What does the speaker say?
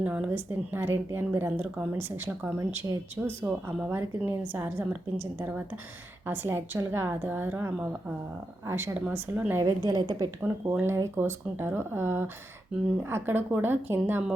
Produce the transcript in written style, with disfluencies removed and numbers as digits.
Non veg తింటున్నారేంటి అని మీరు అందరూ కామెంట్ సెక్షన్లో కామెంట్ చేయొచ్చు. సో అమ్మవారికి నేను సారి సమర్పించిన తర్వాత అసలు యాక్చువల్గా ఆదివారం ఆషాఢ మాసంలో నైవేద్యాలు అయితే పెట్టుకుని కోళ్ళని అవి కోసుకుంటారు. అక్కడ కూడా కింద అమ్మ.